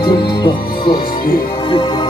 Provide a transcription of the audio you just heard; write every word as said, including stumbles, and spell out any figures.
But the first hit.